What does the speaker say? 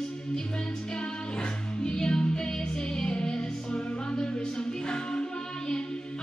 Different colors, million faces. All around there is some people crying.